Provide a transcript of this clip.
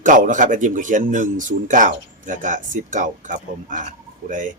9นะครับแอดยิมก็เขียน 109 แล้วก็19ครับผมผู้ใด